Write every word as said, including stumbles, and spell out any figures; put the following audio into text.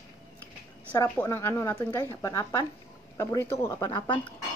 Sarap po ng ano natin guys, apan-apan. Paborito ko apan-apan.